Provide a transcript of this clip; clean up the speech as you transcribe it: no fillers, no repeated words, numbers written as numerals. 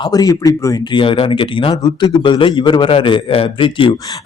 அவர் எப்படி bro entry ஆகுறாருன்னு கேட்டீங்கன்னா, ருத்துக்கு பதிலாக இவர் வராரு, பிரித்யூ.